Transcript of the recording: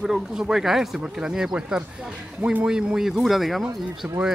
Pero incluso puede caerse porque la nieve puede estar muy, muy, muy dura, digamos, y se puede